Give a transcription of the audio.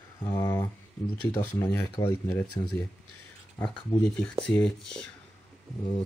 A čítal som na nich aj kvalitné recenzie. Ak budete chcieť